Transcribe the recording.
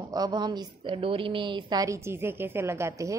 अब हम इस डोरी में सारी चीज़ें कैसे लगाते हैं।